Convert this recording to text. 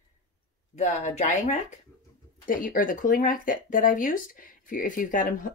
The drying rack that you, or the cooling rack that I've used. If you've got them